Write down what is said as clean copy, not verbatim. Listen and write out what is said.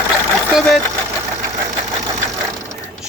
Stop it.